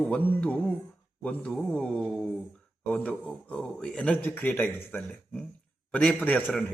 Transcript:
ಒಂದು ಒಂದು ಒಂದು ಎನರ್ಜಿ ಕ್ರಿಯೇಟ್ ಆಗಿರ್ತದೆ ಅಲ್ಲಿ. ಪದೇ ಪದೇ ಹೆಸರನ್ನು.